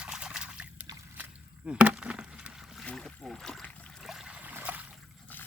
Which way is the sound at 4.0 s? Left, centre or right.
Centre.